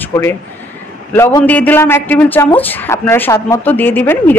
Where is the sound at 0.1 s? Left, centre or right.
Centre.